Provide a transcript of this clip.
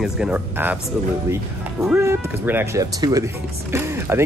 Is gonna absolutely rip because we're gonna actually have two of these. I think.